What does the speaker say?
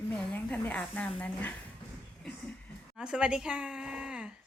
แม่ยังทันได้อาบน้ำนะเนี่ย อ๋อสวัสดีค่ะ